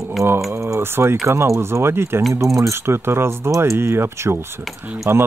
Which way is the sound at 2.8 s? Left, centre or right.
Right.